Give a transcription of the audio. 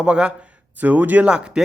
बघा, चव जे लागते.